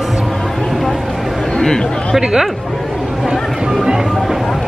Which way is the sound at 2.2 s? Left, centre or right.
Right.